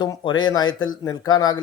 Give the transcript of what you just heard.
ഒരേ നയത്തിൽ നിൽക്കാനാകില്ല.